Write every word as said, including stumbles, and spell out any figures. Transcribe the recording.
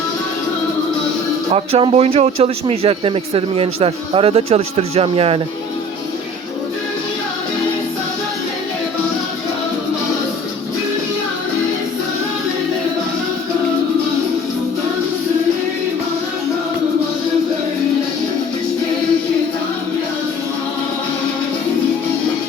Akşam boyunca o çalışmayacak demek istedim gençler. Arada çalıştıracağım yani.